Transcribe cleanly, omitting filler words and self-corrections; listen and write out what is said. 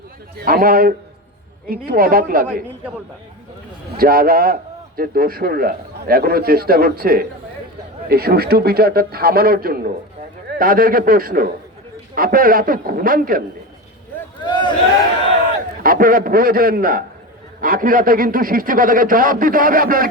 আমার একটু অবাক লাগে, যারা যে দোসররা এখনো চেষ্টা করছে এই সুষ্ঠু বিচারটা থামানোর জন্য, তাদেরকে প্রশ্ন, আপনারা রাতে ঘুমান কেমনে? আপনারা ভুলে যান না, আখিরাতে কিন্তু সৃষ্টিকর্তাকে জবাব দিতে হবে আপনার।